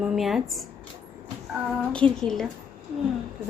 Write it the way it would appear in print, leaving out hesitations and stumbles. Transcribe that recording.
मग मी आज खीर केलं.